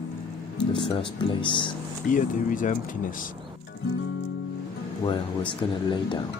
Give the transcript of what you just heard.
The first place. Here there is emptiness. Where I was gonna lay down.